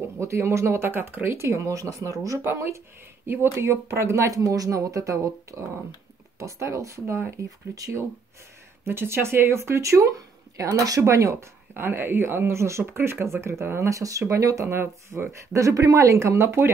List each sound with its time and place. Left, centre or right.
0.2 s speech: right
2.5 s speech: right
8.8 s speech: right
11.7 s speech: right
14.7 s speech: right
15.5 s speech: right